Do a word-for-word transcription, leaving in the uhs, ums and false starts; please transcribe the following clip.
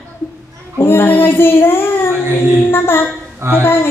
Ngày, ngày, ngày gì đấy? Ngày gì? Nam Tạc? À. Hôm nay ngày.